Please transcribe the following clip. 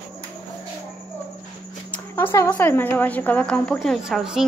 Não sei vocês, mas eu gosto de colocar um pouquinho de salzinho.